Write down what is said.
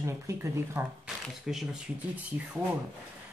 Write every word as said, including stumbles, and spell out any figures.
Je n'ai pris que des grands parce que je me suis dit que s'il faut,